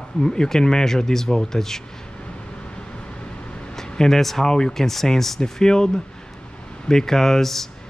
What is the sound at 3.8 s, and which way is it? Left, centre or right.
Speech, centre.